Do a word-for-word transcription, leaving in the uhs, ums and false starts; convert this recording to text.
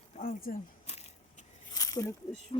Alacağım. Böyle şunu.